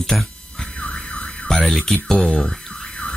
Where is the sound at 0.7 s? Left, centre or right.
Left.